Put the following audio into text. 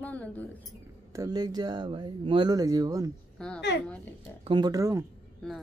ना दूर। तब लेके जा भाई, मोबाइलो ले जीवन। हाँ, अपन मोबाइल लेके जा। कंप्यूटरो। ना।